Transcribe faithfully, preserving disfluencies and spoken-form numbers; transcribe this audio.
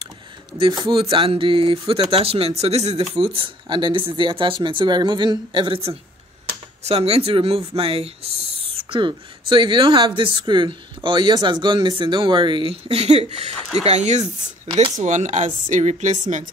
The foot and the foot attachment. So this is the foot and then this is the attachment. So we are removing everything. So I'm going to remove my screw. So if you don't have this screw or yours has gone missing, don't worry. You can use this one as a replacement.